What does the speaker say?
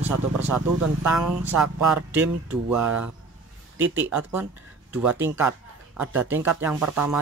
Satu persatu tentang saklar dim 2 titik ataupun 2 tingkat. Ada tingkat yang pertama